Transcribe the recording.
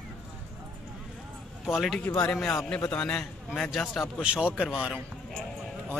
Quality के बारे में आपने बताना है, मैं जस्ट आपको शौक करवा रहा हूँ। और।